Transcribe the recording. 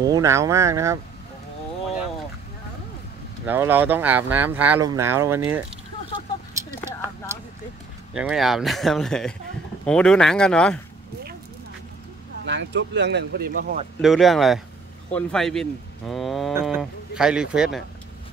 หนาวมากนะครับ โอ้โห แล้วเราต้องอาบน้ำท้าลมหนาวแล้ววันนี้ อาบน้ำสิ ยังไม่อาบน้ำเลยโหดูหนังกันเหรอ หนังจบเรื่องหนึ่งพอดีมาฮอด ดูเรื่องอะไร คนไฟบิน อ๋อใคร request เนี่ย